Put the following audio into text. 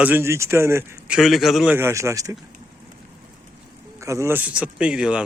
Az önce iki tane köylü kadınla karşılaştık. Kadınlar süt satmaya gidiyorlar.